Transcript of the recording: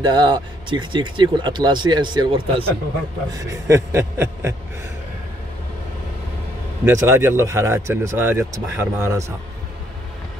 عندها تيك تيك تيك والاطلسي انسي الورطاسي. الناس غادية للبحر، حتى الناس غادية تبحر مع راسها.